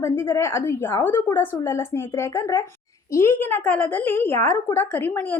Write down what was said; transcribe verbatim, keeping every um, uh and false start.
ಬಂದಿದ್ದಾರೆ. ಅದು ಯಾವುದು ಕೂಡ ಸುಳ್ಳಲ್ಲ ಸ್ನೇಹಿತರೆ. ಯಾಕಂದರೆ ಈಗಿನ ಕಾಲದಲ್ಲಿ ಯಾರು ಕೂಡ ಕರಿಮಣಿಯನ್ನು.